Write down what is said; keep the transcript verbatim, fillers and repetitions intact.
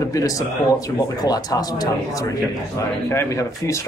A bit of support through what we call our tarsal tunnel through here. Okay, we have a few.